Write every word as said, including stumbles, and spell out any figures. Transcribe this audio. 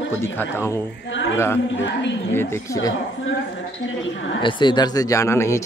आपको दिखाता हूँ पूरा। ये देखिए, ऐसे इधर से जाना नहीं।